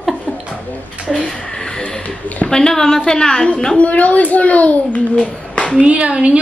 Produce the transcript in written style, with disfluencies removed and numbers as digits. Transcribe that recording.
Bueno, vamos a cenar, ¿no? Mira, mi niño.